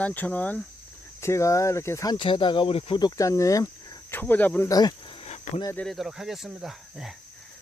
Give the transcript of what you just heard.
산초는 제가 이렇게 산초에다가 우리 구독자님, 초보자분들 보내드리도록 하겠습니다. 예.